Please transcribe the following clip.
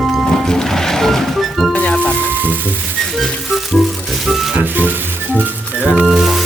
ยาตัดนะ เดี๋ยวนะ